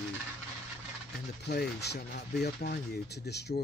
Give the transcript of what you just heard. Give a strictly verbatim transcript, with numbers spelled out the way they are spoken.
You, and the plague shall not be upon you to destroy.